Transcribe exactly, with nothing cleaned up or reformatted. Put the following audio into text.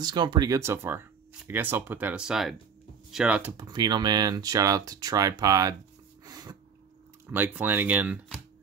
This is going pretty good so far. I guess I'll put that aside. Shout out to Pepino Man. Shout out to Tripod. Mike Flanagan.